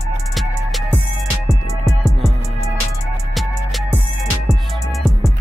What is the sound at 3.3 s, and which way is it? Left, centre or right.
Music, centre.